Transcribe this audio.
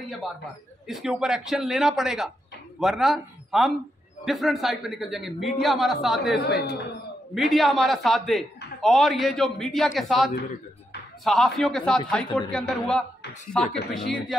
है बार बार, इसके ऊपर एक्शन लेना पड़ेगा, वरना हम डिफरेंट साइड पे निकल जाएंगे। मीडिया हमारा साथ दे इस पे, मीडिया हमारा साथ दे। और ये जो मीडिया के साथ, सहाफ़ियों के साथ हाई कोर्ट के अंदर हुआ, साकिब बशीर।